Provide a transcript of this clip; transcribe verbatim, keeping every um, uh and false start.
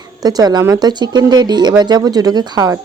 তো চলো, আমার তো চিকেন রেডি, এবার যাবো জুডোকে খাওয়াতে।